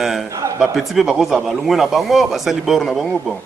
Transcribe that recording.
Bapeti mpe bakozala balongwe na bango, basali bord na bango, bon.